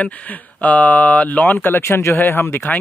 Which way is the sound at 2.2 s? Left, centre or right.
Left.